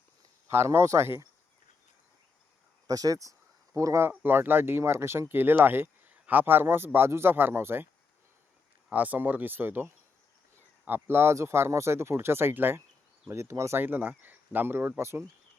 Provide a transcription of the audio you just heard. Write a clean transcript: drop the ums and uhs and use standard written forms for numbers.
Form house आहे. तसेच पूर्ण प्लॉटला डिमार्केशन केलेलं आहे. हा फार्म हाऊस बाजूचा फार्म हाऊस आहे, हा समोर दिसतोय तो. आपला जो फार्म हाऊस आहे तो पुढच्या साईडला आहे. म्हणजे तुम्हाला सांगितलं ना, डांबरी रोडपासून.